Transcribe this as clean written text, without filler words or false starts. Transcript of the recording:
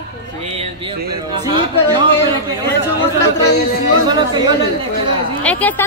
Sí, es viejo, pero... Sí, pero no, pero es que eso es otra tradición. Eso es lo que yo les quiero decir. Es que están